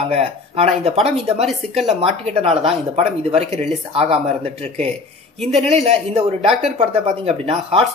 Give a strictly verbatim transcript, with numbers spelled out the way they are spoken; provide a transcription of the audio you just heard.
ஆனா இந்த படம் இந்த மாதிரி சிக்கல்ல மாட்டிக்கிட்டனால தான் இந்த படம் இது வரைக்கும் ரிலீஸ் ஆகாம இருந்துட்டு இருக்கு. இந்த நிலையில இந்த ஒரு டாக்டர் படத்தை பாத்தீங்க அப்படின்னா ஹாட்.